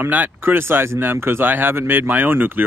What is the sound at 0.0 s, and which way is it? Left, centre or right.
Speech, right.